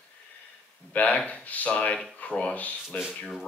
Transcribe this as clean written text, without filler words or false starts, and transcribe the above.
Back side cross, lift your